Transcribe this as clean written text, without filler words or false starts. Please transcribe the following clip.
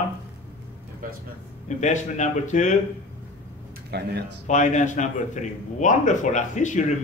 Investment. Investment number two. Finance. Finance number three. Wonderful. At least you remember.